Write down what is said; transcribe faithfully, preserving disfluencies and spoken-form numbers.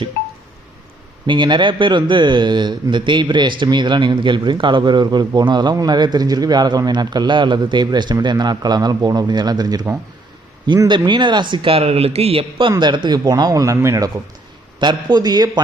நீங்கள் நிறைய பேர் வந்து இந்த தேய்பிறை அஷ்டமி இதெல்லாம் நீங்கள் வந்து கேள்விப்படுவீங்க. காலபைரவர் கோயிலுக்கு போகணும், அதெல்லாம் உங்களுக்கு நிறைய தெரிஞ்சிருக்கு. வியாழக்கிழமை நாட்களில் அல்லது தேய்பிறை அஷ்டமியில் எந்த நாட்களாக இருந்தாலும் போகணும் அப்படிங்கிறதெல்லாம் தெரிஞ்சிருக்கும். இந்த மீனராசிக்காரர்களுக்கு எப்போ அந்த இடத்துக்கு போனால் உங்களுக்கு நன்மை நடக்கும்? தற்போதைய.